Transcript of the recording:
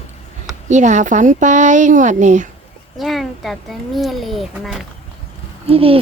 อีหลาฝันไปงวดนี่ ยังจ้ะ แต่มีเลขมัก มีเล